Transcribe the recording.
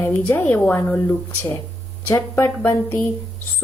આવી જાય એવો આનો લુક છે. ઝટપટ બનતી.